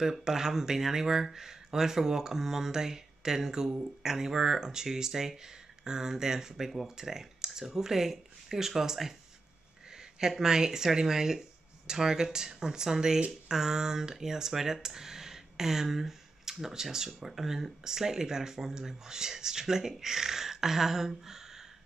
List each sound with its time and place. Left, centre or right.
0.0 s speech: centre